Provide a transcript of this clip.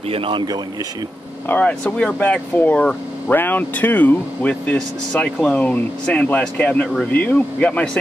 Be an ongoing issue. All right, so we are back for round two with this Syclone Sandblast cabinet review. We got my